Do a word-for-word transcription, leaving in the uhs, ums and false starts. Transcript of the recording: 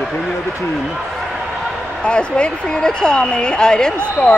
Opinion of the team. I was waiting for you to tell me. I didn't score.